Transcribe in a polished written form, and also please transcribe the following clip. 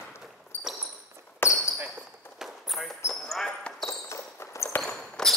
Hey. Right.